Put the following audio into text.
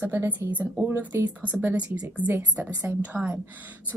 Possibilities, and all of these possibilities exist at the same time. So